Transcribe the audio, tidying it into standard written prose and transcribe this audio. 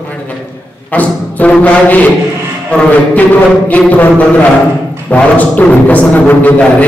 ಮಾಡಿದೆ. ಅಷ್ಟು ಚುರುಕಾಗಿ ಅವರ ವ್ಯಕ್ತಿತ್ವ ಗೀತ್ವ ಅಂತಂದ್ರ ಬಹಳಷ್ಟು ವಿಕಸನಗೊಂಡಿದ್ದಾರೆ.